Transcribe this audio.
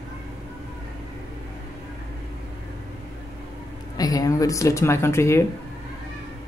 Okay, I'm going to select my country here.